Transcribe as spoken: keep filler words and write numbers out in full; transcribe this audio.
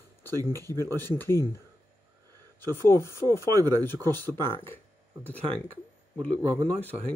so you can keep it nice and clean. So four, four or five of those across the back of the tank would look rather nice, I think.